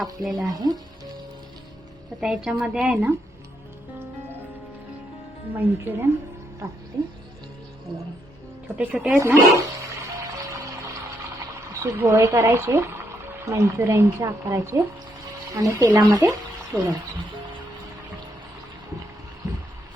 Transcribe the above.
कापलेलं आहे. तर त्याच्यामध्ये आहे ना मंचुरियन टाकते. छोटे छोटे आहेत ना, असे गोळे करायचे मंचुरियनच्या आकाराचे आणि तेलामध्ये सोडायचे.